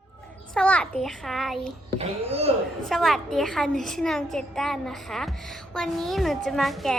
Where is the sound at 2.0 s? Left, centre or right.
Centre.